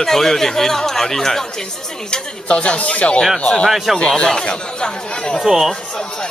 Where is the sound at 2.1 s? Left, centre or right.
Left.